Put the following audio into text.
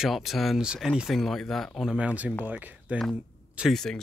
Sharp turns, anything like that on a mountain bike, then two things.